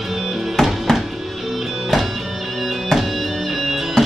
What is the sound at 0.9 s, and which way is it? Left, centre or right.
Music, centre.